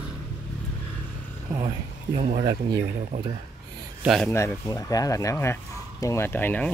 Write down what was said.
Rồi, gió mùa ra cũng nhiều cho cô chú. Trời hôm nay cũng là khá là nắng ha, nhưng mà trời nắng.